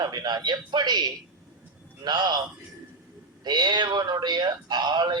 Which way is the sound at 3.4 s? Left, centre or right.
Right.